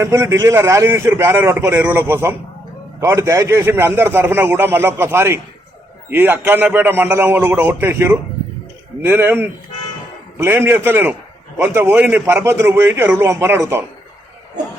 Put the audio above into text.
ఎంపీలు ఢిల్లీలో ర్యాలీ తీసి బ్యానర్ పట్టుకొని ఎరువుల కోసం. కాబట్టి దయచేసి మీ అందరి తరఫున కూడా మళ్ళొక్కసారి ఈ అక్కన్నపేట మండలం వాళ్ళు కూడా ఓట్లేసారు. నేనేం బ్లేమ్ చేస్తలేను, కొంత పోయి నీ పరపతిని ఉపయోగించి ఎరువులు పంపని అడుగుతాను.